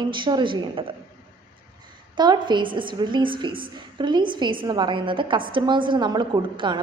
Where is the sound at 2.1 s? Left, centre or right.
Centre.